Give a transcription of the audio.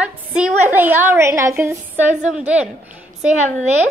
I can't see where they are right now because it's so zoomed in. So you have this.